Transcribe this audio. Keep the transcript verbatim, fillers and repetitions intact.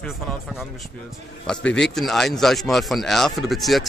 Von Anfang an gespielt. Was bewegt denn einen, sag ich mal, von Erfurt, Bezirks